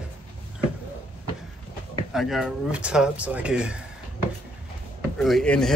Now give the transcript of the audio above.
I got a rooftop so I can really inhale.